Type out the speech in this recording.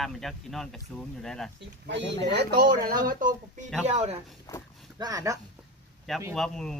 มันจักที่นอนกะสูงอยู่ได้ล่ะ 10 ปีเลยโตนะ แล้วโตปีเดียวนะ น่าอ่านเนาะ จับหัวหมู่